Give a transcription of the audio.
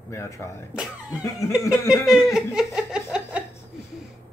May I try?